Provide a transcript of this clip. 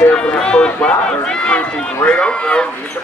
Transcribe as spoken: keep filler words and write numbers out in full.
There for that first lap. There's the crew from Great Oak, though, lead the